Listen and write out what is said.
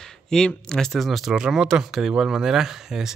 Y este es nuestro remoto, que de igual manera es